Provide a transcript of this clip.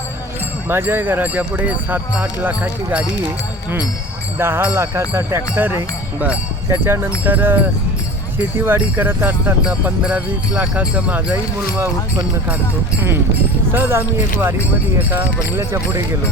माझ्या घराच्या पुढे 7-8 लाखाची गाडी आहे, 10 लाखाचा ट्रॅक्टर आहे. त्याच्यानंतर शेतीवाडी करत असताना 15-20 लाखाचं माझाही मुलगा उत्पन्न काढतो. सहज आम्ही एक वारीमध्ये एका बंगल्याच्या पुढे गेलो.